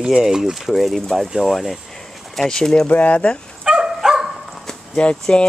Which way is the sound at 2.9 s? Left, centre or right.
Left.